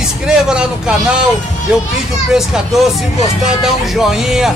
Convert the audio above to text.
Inscreva lá no canal, Elpídio Pescador, se gostar dá um joinha.